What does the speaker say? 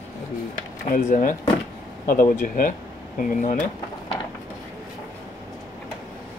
الملزمة، هذا وجهها يكون من هنا.